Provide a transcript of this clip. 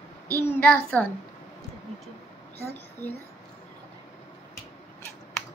Induction.